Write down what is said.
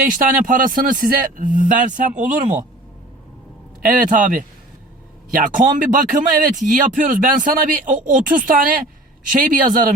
5 tane parasını size versem olur mu? Evet abi. Ya kombi bakımı evet yapıyoruz. Ben sana bir 30 tane şey bir yazarım.